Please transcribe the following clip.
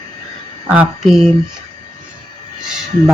Apple.